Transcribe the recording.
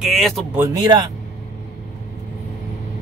Que esto, pues mira.